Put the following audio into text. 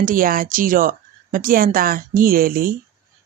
တရားကြည့်တော့မပြန်သာညိတယ်လေ။